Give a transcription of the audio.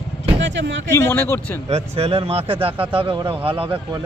ঠিক আছে, মাকে কি মনে করছেন? এবার ছেলের মাকে দেখাতে হবে, ওরা ভালো হবে করলে।